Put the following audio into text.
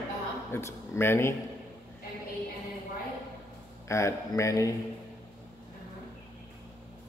It's Manny. Manny. At Manny.